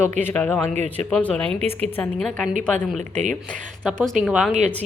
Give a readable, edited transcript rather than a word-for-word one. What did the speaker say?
லோகேஷுக்காக வாங்கி வச்சுருப்போம். So 90s kids இருந்தீங்கன்னா கண்டிப்பாக அது உங்களுக்கு தெரியும். சப்போஸ் நீங்கள் வாங்கி வச்சு